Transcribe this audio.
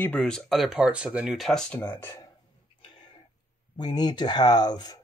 Hebrews, other parts of the New Testament, we need to have